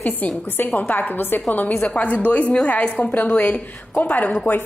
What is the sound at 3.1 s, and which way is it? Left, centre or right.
A woman's voice, left.